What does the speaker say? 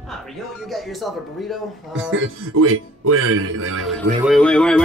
There we go. You got yourself a burrito. Wait.